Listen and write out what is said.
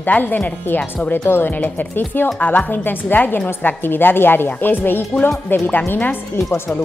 De energía, sobre todo en el ejercicio a baja intensidad y en nuestra actividad diaria. Es vehículo de vitaminas liposolubles.